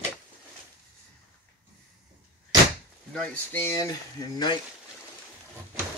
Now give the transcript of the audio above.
Nightstand and night.